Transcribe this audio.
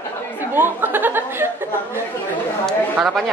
Sibuk. Harapannya?